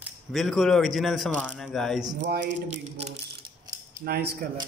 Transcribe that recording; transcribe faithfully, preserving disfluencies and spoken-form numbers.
बिल्कुल ओरिजिनल सामान है guys. White Bigg Boss, nice colour.